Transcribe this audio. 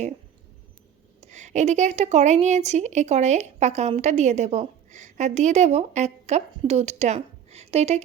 এদিকে একটা কড়াই নিয়েছি, এই কড়াইয়ে পাকা আমটা দিয়ে দেব আর দিয়ে দেব 1 কাপ দুধটা। তো এটা।